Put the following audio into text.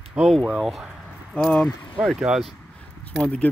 Oh well. All right, guys. Just wanted to give